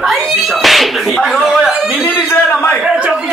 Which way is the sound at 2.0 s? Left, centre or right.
Left.